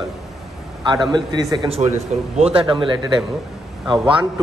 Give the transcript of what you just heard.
ఆ dumbbell 3 seconds hold చేసుకోవాలి. Both ఆ dumbbell at a time 1 2.